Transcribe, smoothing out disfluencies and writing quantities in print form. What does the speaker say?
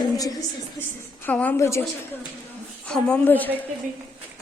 Hamam böcek. Hamam böcek. Bekle bir.